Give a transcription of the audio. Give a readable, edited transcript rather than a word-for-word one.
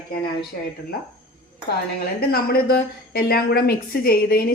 ആവശ്യമായിട്ടുള്ള സാധനങ്ങളുണ്ട്. നമ്മളിത് എല്ലാം കൂടെ മിക്സ് ചെയ്തതിന്.